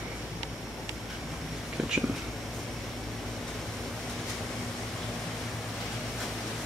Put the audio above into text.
Kitchen.